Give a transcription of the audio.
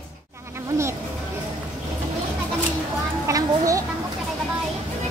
Kanang munit. Kanang buhi. Tambok siya kay babay.